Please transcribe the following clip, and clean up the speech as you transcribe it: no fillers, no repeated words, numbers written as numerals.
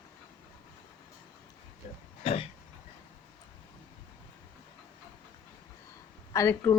আর একটু।